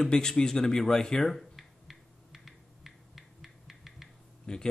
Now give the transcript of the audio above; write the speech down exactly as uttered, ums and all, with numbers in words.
Bixby is gonna be right here. Okay.